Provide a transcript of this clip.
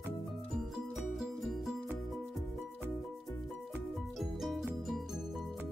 (no speech)